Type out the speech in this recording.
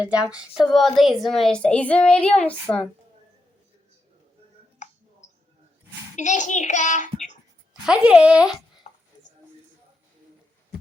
Tabii o da izin verirse. İzin veriyor musun? Bir dakika. Hadi.